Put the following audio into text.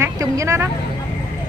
Hát chung với nó đó.